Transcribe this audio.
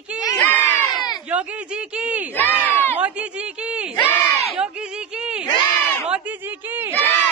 योगी जी की, मोदी जी की, योगी जी की, मोदी जी की।